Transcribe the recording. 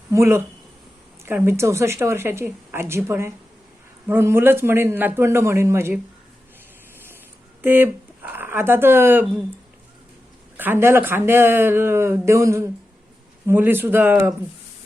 मुलं, कारण मी 64 वर्षाची आजी पण आहे, म्हणून मुलंच म्हणेन, नातवंड म्हणेन माझी. ते आता तर खांद्याला खांद्या देऊन मुलीसुद्धा.